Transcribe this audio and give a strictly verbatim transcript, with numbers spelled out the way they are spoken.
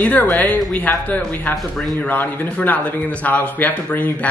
Either way, we have to we have to bring you around, even if we're not living in this house, we have to bring you back.